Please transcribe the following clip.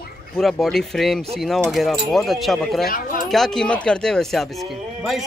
पूरा body frame, सीना वगैरह बहुत अच्छा बकरा है। क्या कीमत करते हैं वैसे आप इसकी? भाई?